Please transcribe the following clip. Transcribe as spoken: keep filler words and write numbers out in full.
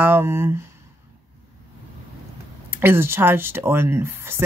Um, is charged on.